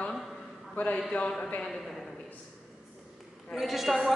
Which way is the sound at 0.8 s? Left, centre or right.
Left.